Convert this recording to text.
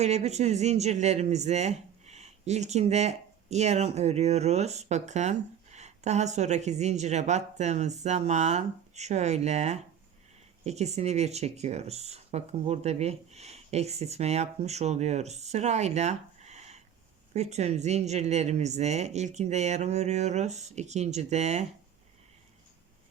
Böyle bütün zincirlerimizi ilkinde yarım örüyoruz. Bakın, daha sonraki zincire battığımız zaman şöyle ikisini bir çekiyoruz. Bakın, burada bir eksiltme yapmış oluyoruz. Sırayla bütün zincirlerimizi ilkinde yarım örüyoruz. İkincide.